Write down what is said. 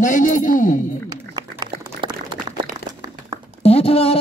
ላዕሌኪ።